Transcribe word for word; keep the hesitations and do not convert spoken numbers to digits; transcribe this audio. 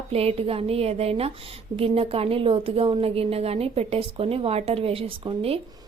Plate కానీ ఏదైనా గిన్నె కానీ లోతుగా ఉన్న గిన్నె కానీ పెట్టేసుకొని వాటర్ వేసేసుకోండి.